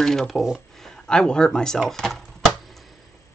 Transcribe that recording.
Near a pole. I will hurt myself.